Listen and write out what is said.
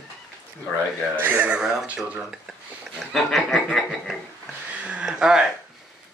All right, guys. Gather around, children. All right.